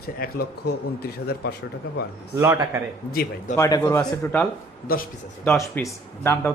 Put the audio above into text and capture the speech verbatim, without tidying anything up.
এক লক্ষ উনত্রিশ হাজার পাঁচশো টাকা পার পিস। লট আকারে? জি ভাই। কয়টা গরু আছে টোটাল? দশ পিস আছে। দশ পিস। দামটাও।